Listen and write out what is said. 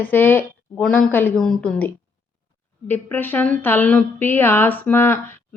చేసే గుణం కలిగి ఉంటుంది. డిప్రెషన్, తలనొప్పి, ఆస్మా.